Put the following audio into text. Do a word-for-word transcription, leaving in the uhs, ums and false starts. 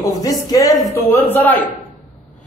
Of this curve towards the right.